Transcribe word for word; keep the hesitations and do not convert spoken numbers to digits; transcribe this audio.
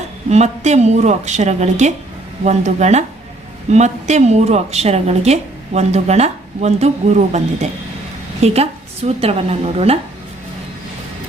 ಮತ್ತೆ ಮೂರು ಅಕ್ಷರಗಳಿಗೆ ಒಂದು ಗಣ, ಮತ್ತೆ ಮೂರು ಅಕ್ಷರಗಳಿಗೆ ಒಂದು ಗಣ, ಒಂದು ಗುರು ಬಂದಿದೆ. ಈಗ ಸೂತ್ರವನ್ನು ನೋಡೋಣ.